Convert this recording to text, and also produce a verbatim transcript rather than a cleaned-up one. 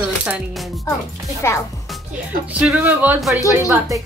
भरोसा नहीं है इन पे। Oh, it fell. शुरू में बहुत बड़ी बड़ी बातें।